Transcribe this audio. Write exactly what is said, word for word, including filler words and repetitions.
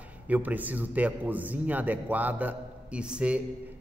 Eu preciso ter a cozinha adequada e ser